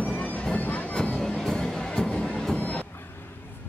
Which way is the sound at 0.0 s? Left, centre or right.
Left.